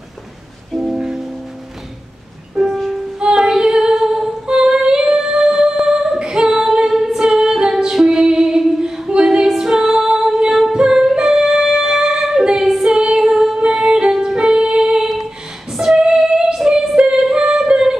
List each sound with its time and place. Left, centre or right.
0.9 s music: centre
2.6 s music: centre
3.2 s female singing: centre
9.5 s music: centre
15.7 s female singing: centre
16.0 s music: centre
16.9 s female singing: centre